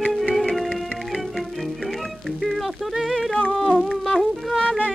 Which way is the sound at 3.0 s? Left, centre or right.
Centre.